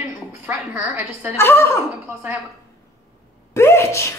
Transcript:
Didn't threaten her. I just said it. Oh! And plus I have Bitch!